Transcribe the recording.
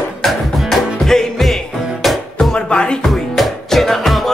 হেই মেয়ে, তোমার বাড়ি কই? চেনা।